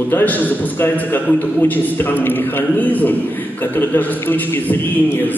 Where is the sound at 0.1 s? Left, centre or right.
Left.